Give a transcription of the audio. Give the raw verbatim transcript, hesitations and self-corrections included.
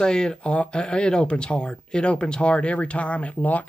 Say it, uh, it opens hard. It opens hard every time. It locks.